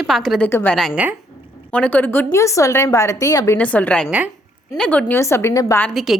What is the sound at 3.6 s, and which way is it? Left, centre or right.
A woman's voice, centre.